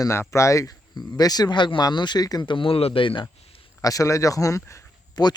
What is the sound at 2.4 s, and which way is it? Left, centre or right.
Speech, left.